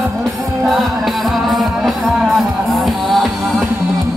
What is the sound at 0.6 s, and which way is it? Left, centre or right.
Music, centre.